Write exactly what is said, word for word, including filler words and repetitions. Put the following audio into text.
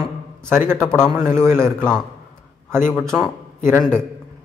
சரிகட்டப்படாமல் நிலுவையில் இருக்கலாம். அதிகபட்சம் இரண்டு.